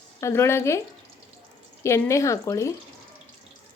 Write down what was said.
ಅದರೊಳಗೆ ಎಣ್ಣೆ ಹಾಕ್ಕೊಳ್ಳಿ.